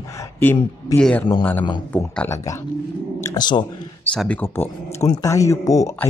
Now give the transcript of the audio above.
Impyerno nga naman pong talaga. So, sabi ko po, kung tayo po ay